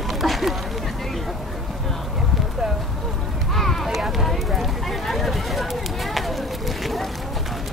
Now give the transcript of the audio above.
So, like after you rest.